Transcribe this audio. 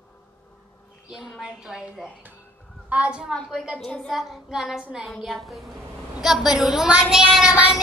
ये हमारे टॉयज है। आज हम आपको एक अच्छा सा गाना सुनाएंगे आपको। गब्बरू नु मारने आना।